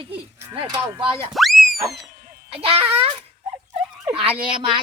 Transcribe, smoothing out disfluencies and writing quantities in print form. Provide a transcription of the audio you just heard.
નહીં, કા ઊભા જા. અજા. આલે.